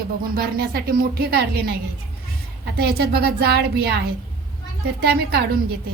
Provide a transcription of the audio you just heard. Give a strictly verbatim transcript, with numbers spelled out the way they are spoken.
बघून भरण्यासाठी मोठी कारली नाही घ्यायची. आता याच्यात बघा जाड बिया आहेत, तर त्या मी काढून घेते.